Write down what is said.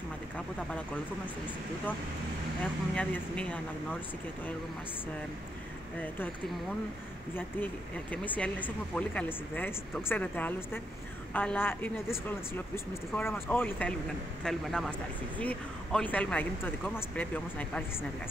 Σημαντικά που τα παρακολουθούμε στο Ινστιτούτο. Έχουμε μια διεθνή αναγνώριση και το έργο μας το εκτιμούν, γιατί και εμείς οι Έλληνες έχουμε πολύ καλές ιδέες, το ξέρετε άλλωστε, αλλά είναι δύσκολο να τις υλοποιήσουμε στη χώρα μας. Όλοι θέλουμε να είμαστε αρχηγοί, όλοι θέλουμε να γίνει το δικό μας, πρέπει όμως να υπάρχει συνεργασία.